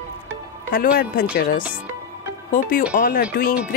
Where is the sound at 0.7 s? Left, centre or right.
Left.